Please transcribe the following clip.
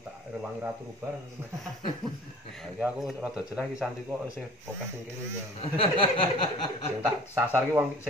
Tak rewangi ra turu bareng. Nah, iki aku rada jelas iki santri kok isih akeh sing kere iki. Sing tak sasar ki wong.